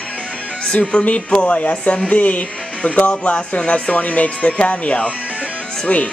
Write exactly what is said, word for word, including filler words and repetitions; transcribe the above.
Super Meat Boy, S M B, for Gallblaster, and that's the one he makes the cameo. Sweet.